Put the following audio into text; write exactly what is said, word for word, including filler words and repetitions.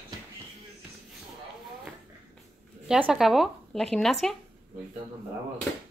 ¿Ya se acabó la gimnasia? Ahorita andan bravas.